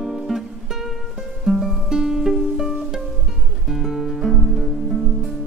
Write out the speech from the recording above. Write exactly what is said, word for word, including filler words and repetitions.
(no speech)